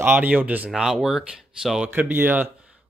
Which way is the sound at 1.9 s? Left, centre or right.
Right.